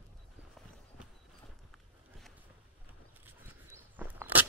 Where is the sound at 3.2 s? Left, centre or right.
Centre.